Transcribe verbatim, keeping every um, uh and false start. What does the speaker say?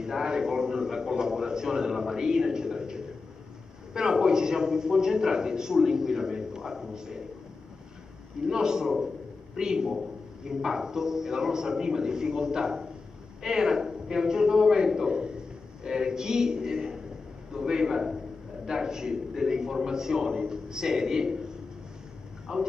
Militare con la collaborazione della Marina, eccetera, eccetera. Però poi ci siamo concentrati sull'inquinamento atmosferico. Il nostro primo impatto e la nostra prima difficoltà era che a un certo momento eh, chi eh, doveva darci delle informazioni serie a un